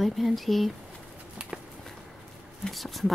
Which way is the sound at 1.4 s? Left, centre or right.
Centre.